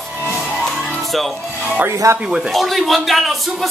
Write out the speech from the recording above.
So, are you happy with it? Only $1 super.